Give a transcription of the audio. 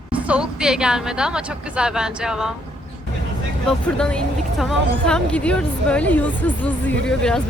Soğuk diye gelmedi ama çok güzel bence hava. Vapurdan indik, tamam mı? Tam gidiyoruz böyle, Yunus hızlı hızlı yürüyor biraz.